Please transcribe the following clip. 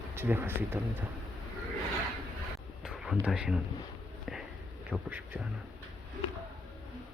집에 갈 수 있답니다. 두 번 다시는 겪고 싶지 않은.